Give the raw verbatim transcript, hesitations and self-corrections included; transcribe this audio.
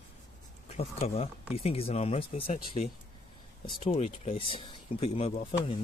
Cloth cover, you think it's an armrest, but it's actually a storage place. You can put your mobile phone in.